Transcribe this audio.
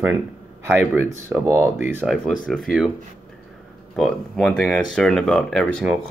Different hybrids of all of these. I've listed a few, but one thing that's certain about every single